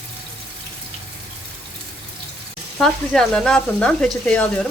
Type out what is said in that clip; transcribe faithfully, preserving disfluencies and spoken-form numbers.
Patlıcanların altından peçeteyi alıyorum.